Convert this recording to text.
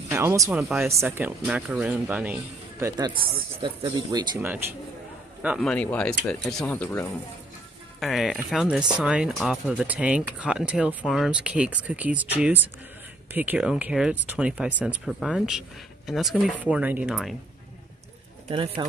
I almost want to buy a second macaroon bunny, but that'd be way too much. Not money-wise, but I just don't have the room. All right, I found this sign off of the tank. Cottontail Farms, cakes, cookies, juice. Pick your own carrots, 25 cents per bunch. And that's gonna be $4.99. Then I found